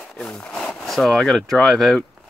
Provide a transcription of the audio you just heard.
So I got to drive out.